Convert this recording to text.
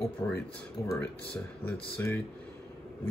operate over it. Let's say.